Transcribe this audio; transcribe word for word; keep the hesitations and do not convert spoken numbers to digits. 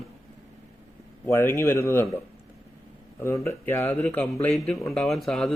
വഴങ്ങി വരുന്നതുണ്ടോ. അതുകൊണ്ട് യാതൊരു കംപ്ലൈൻറ്റും ഉണ്ടാവാൻ സാധ്യത.